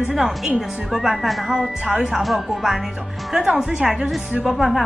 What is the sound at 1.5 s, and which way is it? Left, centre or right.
Speech, centre.